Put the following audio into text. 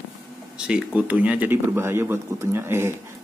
Si kutunya, jadi berbahaya buat kutunya.